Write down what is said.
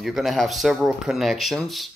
You're going to have several connections.